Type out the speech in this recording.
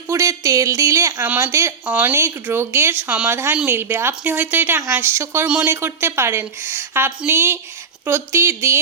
দুপুরে তেল দিলে আমাদের অনেক রোগের সমাধান মিলবে। আপনি হয়তো এটা হাস্যকর মনে করতে পারেন। আপনি প্রতিদিন।